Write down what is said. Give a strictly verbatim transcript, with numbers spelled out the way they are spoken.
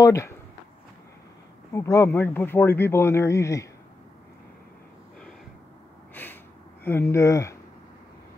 No problem. I can put forty people in there easy. And uh,